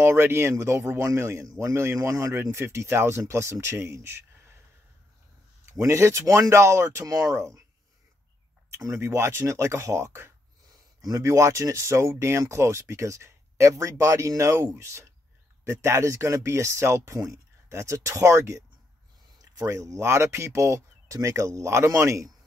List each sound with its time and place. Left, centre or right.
0.0 s speech: right
5.7 s speech: right
8.7 s speech: right
10.6 s speech: right
19.8 s speech: right